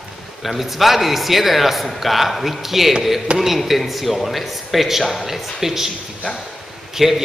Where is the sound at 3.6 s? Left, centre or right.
Centre.